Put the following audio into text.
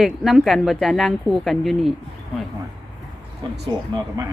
ขนำกันบ่จ้ะนั่งคู่กันอยู่นี่ ห้อยห้อย คนโศกเนาะก็มา